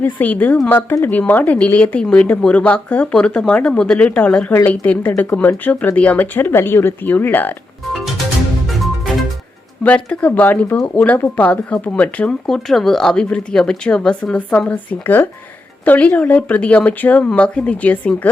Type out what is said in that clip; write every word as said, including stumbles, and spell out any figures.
செய்து மத்தள விமான நிலையத்தை மீண்டும் உருவாக்க பொருத்தமான முதலீட்டாளர்களை தேர்ந்தெடுக்கும் என்று பிரதி அமைச்சர் வலியுறுத்தியுள்ளார். வர்த்தக, வாணிப, உணவு பாதுகாப்பு மற்றும் கூட்டுறவு அபிவிருத்தி அமைச்சர் வசந்த சமரசிங்க, தொழிலாளர் பிரதி அமைச்சர் மஹிந்த ஜெயசிங்க.